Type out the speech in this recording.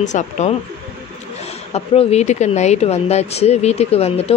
சாப்பிட்டோம். அப்புறம் வீட்டுக்கு நைட்டு வந்தாச்சு. வீட்டுக்கு வந்துட்டு.